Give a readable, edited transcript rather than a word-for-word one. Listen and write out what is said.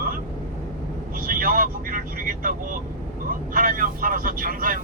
무슨 영화 부귀를 누리겠다고 하나님을 팔아서 장사해.